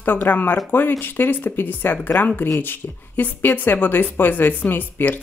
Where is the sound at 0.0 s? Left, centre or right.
Left.